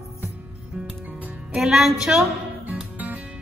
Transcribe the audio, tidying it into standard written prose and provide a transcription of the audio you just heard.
El ancho.